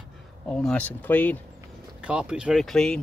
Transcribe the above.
All nice and clean. The carpet's very clean.